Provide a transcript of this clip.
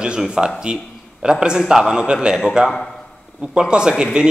Gesù, infatti, rappresentavano per l'epoca qualcosa che